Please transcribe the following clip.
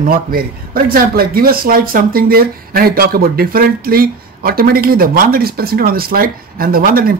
Not vary. For example, I give a slide something there and I talk about differently. Automatically the one that is presented on the slide and the one that I'm